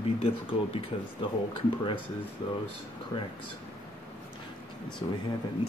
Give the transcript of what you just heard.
Be difficult because the hole compresses those cracks. Okay, so we have it in